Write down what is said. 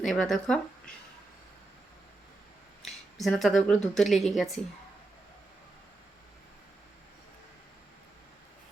এবার দেখো বিছানার চাদরগুলো ধুতে লেগে গেছি।